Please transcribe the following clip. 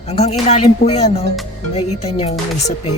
Hanggang ilalim po yan, no? Kung makikita nyo, may sapi.